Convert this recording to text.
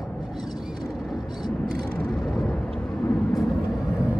(no speech)